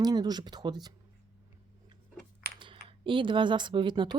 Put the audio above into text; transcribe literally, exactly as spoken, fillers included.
Мені не дуже підходить. І два засоби від Natura.